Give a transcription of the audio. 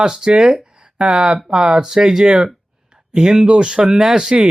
আসছে সেই যে হিন্দু সন্ন্যাসী।